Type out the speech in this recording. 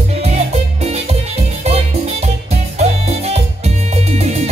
(no speech)